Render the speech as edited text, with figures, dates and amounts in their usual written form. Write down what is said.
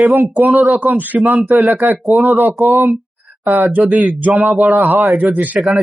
এবং কোন রকম সীমান্ত এলাকায় কোন রকম যদি জমা পড়া হয়, যদি সেখানে।